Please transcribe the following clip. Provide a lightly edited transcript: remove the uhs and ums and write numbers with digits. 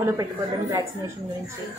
పెట్టుకోవద్దని vaccination గురించి.